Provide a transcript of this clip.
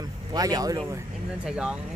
Quá giỏi luôn rồi. Em lên Sài Gòn.